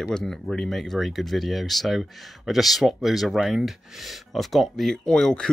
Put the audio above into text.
It wouldn't really make a very good video, so I just swapped those around. I've got the oil